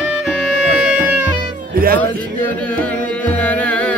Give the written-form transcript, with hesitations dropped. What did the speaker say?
Biler. Gönüllere.